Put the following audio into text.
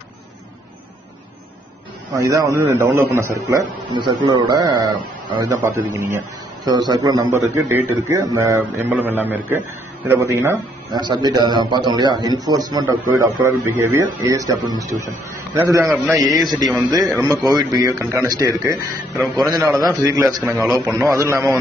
இதான் வந்து டவுன்லோட் பண்ண சர்க்குலர். இந்த சர்க்குலரோட இதான் பார்த்துருக்கீங்க நீங்கள். So circular number இருக்குது, டேட் இருக்குது, அந்த எம்பளம் எல்லாமே இருக்குது. இதை பார்த்தீங்கன்னா சப்ஜெக்ட் பார்த்தோம் இல்லையா, enforcement of COVID appropriate behaviour AICTE approved institution. என்ன சொல்றாங்க அப்படின்னா, ஏஐசிடி வந்து ரொம்ப கோவிட் பிஹேவியர் கண்காணிச்சிட்டே இருக்கு. ரொம்ப குறைஞ்ச நாள் தான் பிசிக்கல் கிளாஸ்க்கு நாங்கள் அலோவ் பண்ணோம். அதுவும் இல்லாமல்.